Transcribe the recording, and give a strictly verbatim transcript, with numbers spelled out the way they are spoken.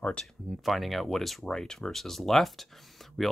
finding out what is right versus left. We